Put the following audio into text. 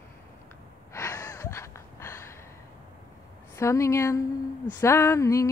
Sanningen, sanningen.